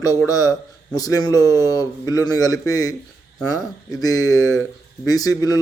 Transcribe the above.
కూడా ముస్లింలు బిల్లుని కలిపి ఇది బీసీ బిల్లులో.